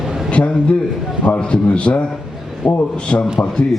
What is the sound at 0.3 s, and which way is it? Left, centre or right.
A man's voice, left.